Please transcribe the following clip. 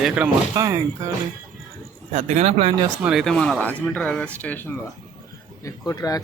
ఇక్కడ మొత్తం ఇంకా పెద్దగానే ప్లాన్ చేస్తున్నారు. అయితే మన రాజమండ్రి రైల్వే స్టేషన్లో ఎక్కువ ట్రాక్స్.